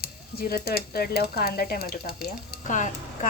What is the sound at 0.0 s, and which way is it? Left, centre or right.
Speech, left.